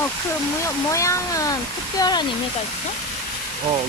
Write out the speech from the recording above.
그 모양은 특별한 의미가 있어?